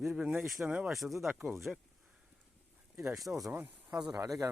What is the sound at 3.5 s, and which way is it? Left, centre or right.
Speech, right.